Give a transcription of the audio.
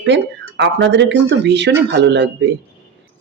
আপনাদেরও কিন্তু ভীষণই ভালো লাগবে।